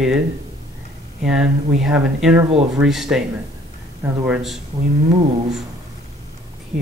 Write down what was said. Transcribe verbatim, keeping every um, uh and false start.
And we have an interval of restatement. In other words, we move.